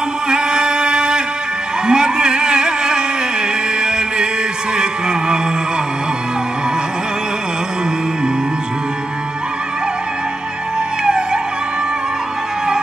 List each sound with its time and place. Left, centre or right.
0.3 s music: right